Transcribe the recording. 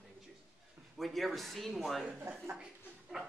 Name of Jesus. When you ever seen one?